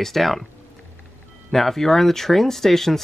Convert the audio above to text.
Down. Now, if you are in the train station